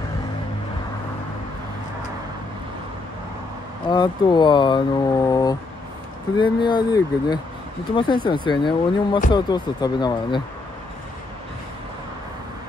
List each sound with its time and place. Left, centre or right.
3.9 s speech: centre